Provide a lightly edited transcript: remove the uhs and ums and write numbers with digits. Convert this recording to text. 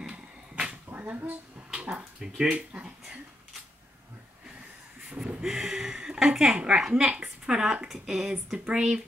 What number? Oh. Thank you. Right. Okay, right, next product is the Brave.